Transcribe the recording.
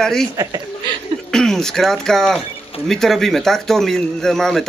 Skrátka, my to robíme takto, my máme.